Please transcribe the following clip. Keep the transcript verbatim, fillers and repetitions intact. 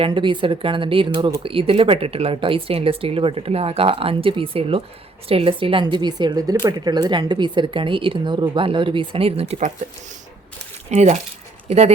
രണ്ട് പീസ് എടുക്കുകയാണെന്നുണ്ടെങ്കിൽ ഇരുന്നൂറ് രൂപക്ക്. ഇതിൽ പെട്ടിട്ടുള്ള കേട്ടോ, ഈ സ്റ്റെയിൻലെസ് സ്റ്റീലിൽ പെട്ടിട്ടുള്ള ആകെ അഞ്ച് പീസേ ഉള്ളൂ. സ്റ്റെയിൻലെസ് സ്റ്റീൽ അഞ്ച് പീസേ ഉള്ളൂ. ഇതിൽ പെട്ടിട്ടുള്ളത് രണ്ട് പീസ് എടുക്കുകയാണെങ്കിൽ ഇരുന്നൂറ് രൂപ, അല്ല ഒരു പീസാണ് ഇരുന്നൂറ്റി പത്ത്. ഇനി ഇതാ ഇതതേ.